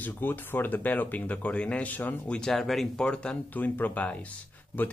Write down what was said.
Is good for developing the coordination, which are very important to improvise, but